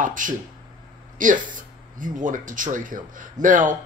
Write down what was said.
Option if you wanted to trade him. Now,